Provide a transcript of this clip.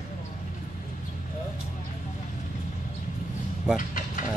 Vâng.